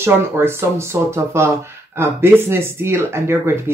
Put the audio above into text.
Or some sort of a business deal, and they're going to be